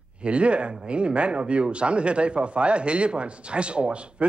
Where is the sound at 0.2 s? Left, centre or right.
Right.